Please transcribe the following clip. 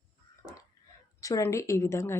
చూడండి, ఈ విధంగా.